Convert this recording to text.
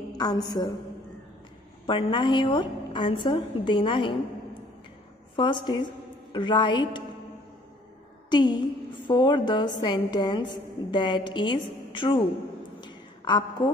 Answer. पढ़ना है और आंसर देना है। First is write T for the sentence that is true. आपको।